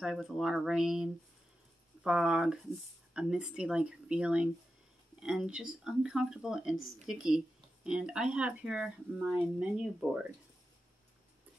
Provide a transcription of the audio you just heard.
With a lot of rain, fog, a misty-like feeling, and just uncomfortable and sticky. And I have here my menu board.